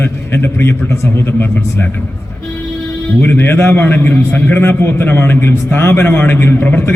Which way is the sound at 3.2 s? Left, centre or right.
Left.